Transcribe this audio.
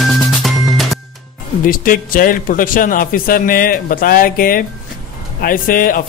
District child protection officer ने बताया कि ऐसे।